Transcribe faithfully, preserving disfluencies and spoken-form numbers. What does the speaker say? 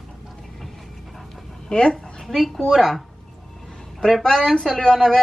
Es ricura. Prepárenselo y van a ver.